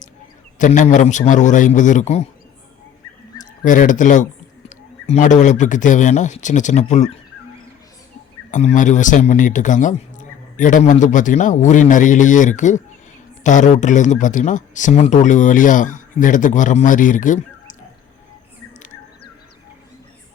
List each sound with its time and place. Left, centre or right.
0.6 s speech: left
3.6 s speech: left
8.4 s speech: left